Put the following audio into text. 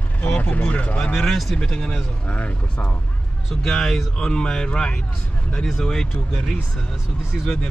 Oh, hapo Bura, but the rest imetengenezwa. Eh, iko sawa. So guys, on my right, that is the way to Garissa. So this is where the